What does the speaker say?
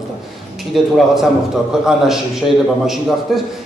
და კიდე თუ რაღაცა მოხდა ქვეყანაში, შეიძლება მაშინ გახდეს.